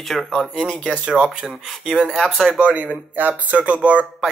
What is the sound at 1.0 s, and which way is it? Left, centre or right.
Speech, right.